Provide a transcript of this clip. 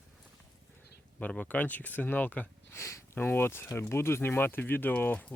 Барбаканчик, сигналка. От. Буду знімати відео.